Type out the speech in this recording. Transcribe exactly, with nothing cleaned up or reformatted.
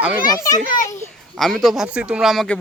আমি ভাবছি, আমি তো ভাবছি তোমরা আমাকে।